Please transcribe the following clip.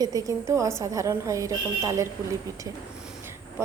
খেতে কিন্তু অসাধারণ হয় এরকম তালের পুলি পিঠে।